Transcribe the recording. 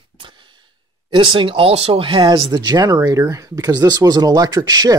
Issing also has the generator because this was an electric ship.